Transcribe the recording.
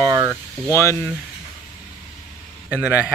Are 1 and then a